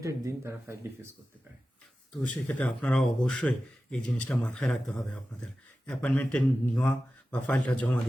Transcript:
দিন তারা file refuse করতে পারে। তো সেক্ষেত্রে আপনারা অবশ্যই এই জিনিসটা মাথায় রাখতে হবে, আপনাদের অ্যাপয়েন্টমেন্টে নেওয়া বা ফাইলটা জমা।